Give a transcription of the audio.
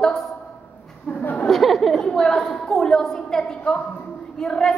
Y mueva su culo sintético y.